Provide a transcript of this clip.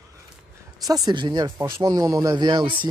Ça, c'est génial, franchement, nous, on en avait un aussi.